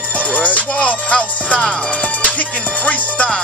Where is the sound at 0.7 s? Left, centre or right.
Left.